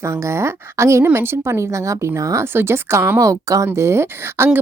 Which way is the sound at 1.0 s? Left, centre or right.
Right.